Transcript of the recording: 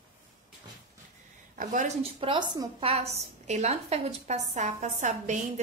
Agora, gente, o próximo passo é ir lá no ferro de passar, passar bem,